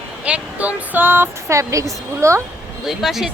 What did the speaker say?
একদম সফট ফ্যাব্রিক্সগুলো, দুই পাশে।